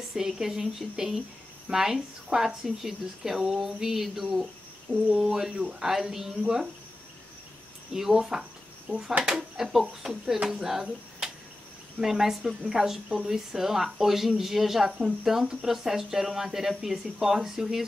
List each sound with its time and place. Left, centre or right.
0.1 s speech: centre
7.9 s speech: centre
8.8 s speech: centre
9.2 s speech: centre